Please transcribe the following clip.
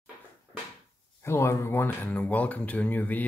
Hello everyone and welcome to a new video.